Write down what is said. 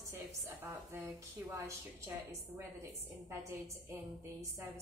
Positives about the QI structure is the way that it's embedded in the service.